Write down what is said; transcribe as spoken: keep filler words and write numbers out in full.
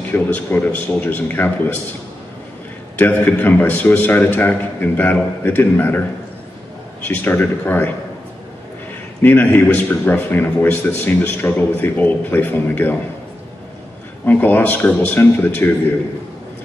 Killed his quota of soldiers and capitalists. Death could come by suicide attack, in battle, it didn't matter. She started to cry. Nina, he whispered gruffly in a voice that seemed to struggle with the old playful Miguel. Uncle Oscar will send for the two of you.